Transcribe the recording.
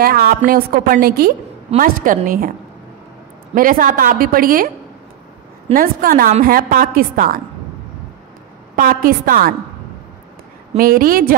आपने उसको पढ़ने की मश्क करनी है। मेरे साथ आप भी पढ़िए। नज़्म का नाम है पाकिस्तान। पाकिस्तान मेरी।